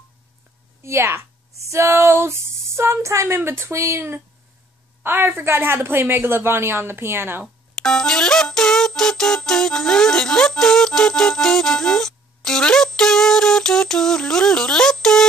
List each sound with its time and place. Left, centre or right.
0.8 s speech: right
5.0 s a woman's voice: right
7.4 s speech: centre